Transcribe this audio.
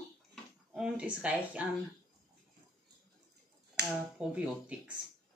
Und ist reich an Probiotics.